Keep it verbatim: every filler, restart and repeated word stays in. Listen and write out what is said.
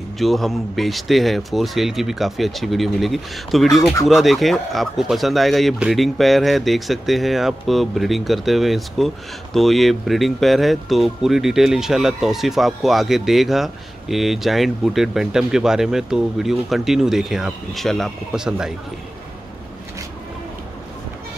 जो हम बेचते हैं फोर सेल की भी काफ़ी अच्छी वीडियो मिलेगी। तो वीडियो को पूरा देखें, आपको पसंद आएगा। ये ब्रीडिंग पेयर है, देख सकते हैं आप ब्रीडिंग करते हुए इसको। तो ये ब्रीडिंग पेयर है, तो पूरी डिटेल इंशाल्लाह तौसीफ़ आपको आगे देगा ये giant booted bantam के बारे में। तो वीडियो को कंटिन्यू देखें आप, इंशाल्लाह आपको पसंद आएगी।